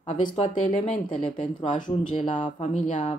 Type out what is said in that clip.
Aveți toate elementele pentru a ajunge la familia.